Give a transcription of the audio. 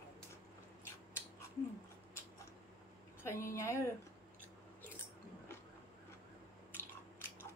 ไข่ใหญ่ๆ เลย